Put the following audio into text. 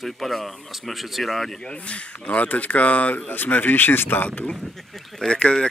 To vypadá a jsme všetci rádi. No a teďka jsme v jinším státu. Tak jaké